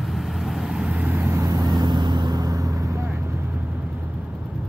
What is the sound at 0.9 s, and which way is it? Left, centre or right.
Vehicle, right.